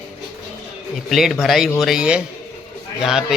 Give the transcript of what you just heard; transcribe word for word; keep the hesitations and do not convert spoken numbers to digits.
ये प्लेट भराई हो रही है यहाँ पे।